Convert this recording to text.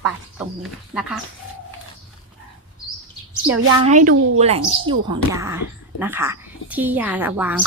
ไปตรงนี้นะคะ เดี๋ยวยาให้ดูแหล่งที่อยู่ของยานะคะ ที่ยาวาง